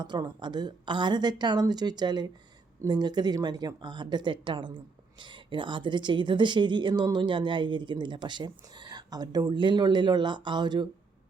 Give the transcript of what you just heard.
മാത്രമാണ്. അത് ആരെ തെറ്റാണെന്ന് ചോദിച്ചാൽ നിങ്ങൾക്ക് തീരുമാനിക്കാം ആരുടെ തെറ്റാണെന്ന്. ആതിര ചെയ്തത് ശരി എന്നൊന്നും ഞാൻ ന്യായീകരിക്കുന്നില്ല. പക്ഷേ അവരുടെ ഉള്ളിലുള്ളിലുള്ള ആ ഒരു